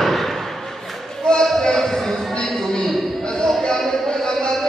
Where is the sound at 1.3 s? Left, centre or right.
Left.